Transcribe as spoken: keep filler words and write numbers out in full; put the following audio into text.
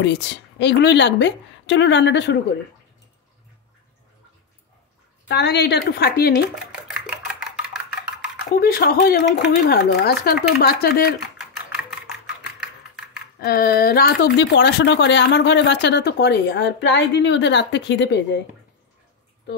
মরিচ, এইগুলোই লাগবে। চলুন রান্নাটা শুরু করি। তার আগে এটা একটু ফাটিয়ে নিই। খুবই সহজ এবং খুবই ভালো। আজকাল তো বাচ্চাদের রাত অবধি পড়াশোনা করে, আমার ঘরে বাচ্চারা তো করে, আর প্রায় দিনই ওদের রাত্রে খিদে পেয়ে যায়। তো।